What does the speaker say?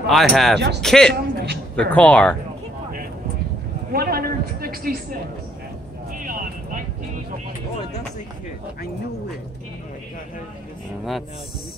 I have KITT, the car. 166. Oh, it does say KITT. I knew it. And that's